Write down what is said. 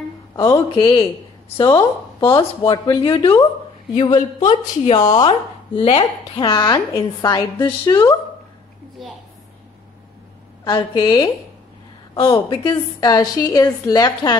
Okay. So first what will you do? You will put your left hand inside the shoe. Yes. Okay. Oh, because she is left-handed.